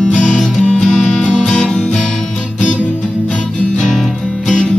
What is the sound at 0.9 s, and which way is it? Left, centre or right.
Music, left.